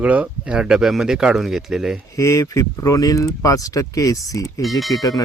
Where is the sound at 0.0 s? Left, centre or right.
Centre.